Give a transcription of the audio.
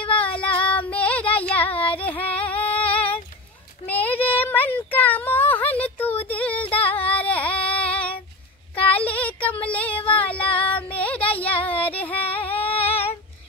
वाला मेरा यार है, मेरे मन का मोहन तू दिलदार है, काले कमले वाला मेरा यार है।